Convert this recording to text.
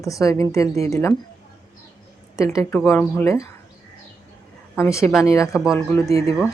Soybean তেল দিয়ে দিলাম। তেলটা একটু গরম হলে আমি সে বানিয়ে রাখা বলগুলো দিয়ে দিব।